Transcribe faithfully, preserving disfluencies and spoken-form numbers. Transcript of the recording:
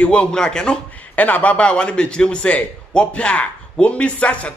Wɔahunu akɛ no, ɛna ababaawa no bɛkyerɛ mu sɛ wɔpɛ a wɔmmisa.